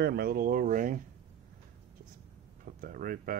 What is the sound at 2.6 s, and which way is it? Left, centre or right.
Speech, right.